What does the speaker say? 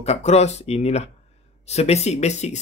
Cup cross, inilah sebasic-basic.